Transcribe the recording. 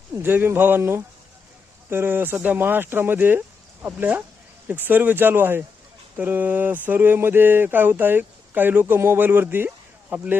जय भीम भावांनो. तर सध्या महाराष्ट्रामध्ये आपल्या एक सर्वे चालू आहे. तर सर्वेमध्ये काय होत आहे, काही लोक मोबाईलवरती आपले.